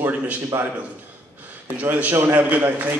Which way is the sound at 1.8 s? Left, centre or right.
Right.